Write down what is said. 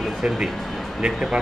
Selfie দেখতে।